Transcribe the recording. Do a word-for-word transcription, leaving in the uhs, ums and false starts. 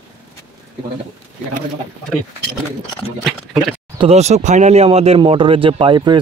তো দর্শক, ফাইনালি আমাদের মোটরের যে পাইপ রয়েছে।